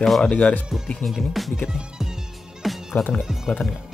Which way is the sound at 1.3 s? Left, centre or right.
Centre.